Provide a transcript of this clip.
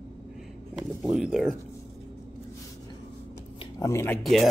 And the blue there. I mean, I guess.